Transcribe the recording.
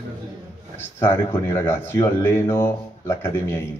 Stare con i ragazzi. Io alleno l'Accademia.